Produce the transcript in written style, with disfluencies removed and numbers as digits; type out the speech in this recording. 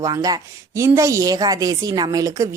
இந்த ஏகாதேசி நம்மளுக்கு.